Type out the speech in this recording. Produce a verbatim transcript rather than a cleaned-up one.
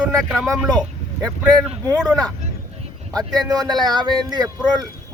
ఉన్న క్రమంలో ఏప్రిల్ మూడున పద్దెనిమిది వందల యాభై ఎనిమిది ఏప్రిల్.